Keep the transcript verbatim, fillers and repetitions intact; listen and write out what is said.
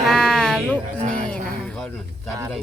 าลุนีนะคะ เขานั่นจำได้